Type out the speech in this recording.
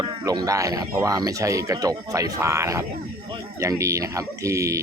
ลงได้นะครับ เพราะว่าไม่ใช่กระจกไฟฟ้านะครับ ยังดีนะครับที่